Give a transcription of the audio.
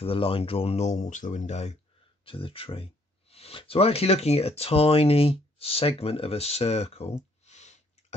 To the line drawn normal to the window to the tree. So we're actually looking at a tiny segment of a circle.